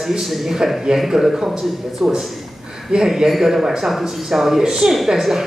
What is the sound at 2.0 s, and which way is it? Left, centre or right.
Speech, right.